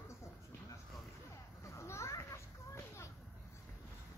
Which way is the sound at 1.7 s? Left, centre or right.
Left.